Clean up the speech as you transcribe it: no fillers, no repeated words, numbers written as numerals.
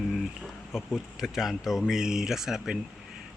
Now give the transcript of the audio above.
พระพุทธจารย์โตมีลักษณะเป็น